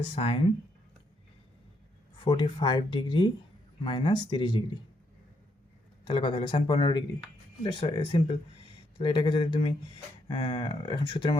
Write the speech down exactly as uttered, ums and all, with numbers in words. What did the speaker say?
Sine forty five degree minus তিরিশ degree, তাহলে কত হলো? সাইন পনেরো degree. That's simple. তাহলে এটাকে যদি তুমি আহ, এখন সূত্রের।